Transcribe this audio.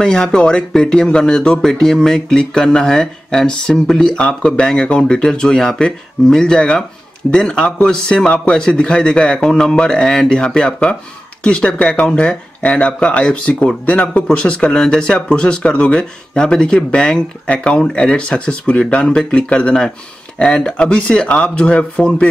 मैं यहाँ पे और एक पेटीएम करना चाहता हूँ, पेटीएम में क्लिक करना है एंड सिंपली आपको bank account details जो यहाँ पे मिल जाएगा। Then आपको सेम आपको ऐसे दिखाई देगा account number and यहाँ पे आपका किस टाइप का अकाउंट है एंड आपका IFSC code. Then आपको प्रोसेस कर लेना है। जैसे आप प्रोसेस कर दोगे यहाँ पे देखिए bank account added successfully, done पे क्लिक कर देना है। एंड अभी से आप जो है फ़ोन पे।